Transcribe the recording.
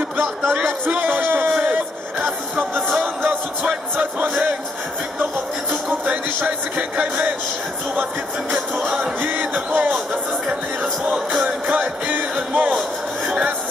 Gebracht, dann doch fickt euch doch selbst. Erstens kommt es anders und zweitens als man denkt. Fick doch auf die Zukunft, denn die Scheiße kennt kein Mensch. Sowas gibt's im Ghetto an jedem Ort. Das ist kein leeres Wort, Köln, Kalk, Ehrenmord. Erstens